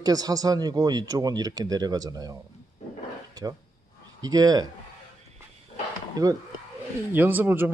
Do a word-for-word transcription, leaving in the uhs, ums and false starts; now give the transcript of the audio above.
이렇게 사선이고 이쪽은 이렇게 내려가잖아요. 이렇게요? 이게 이거 연습을 좀.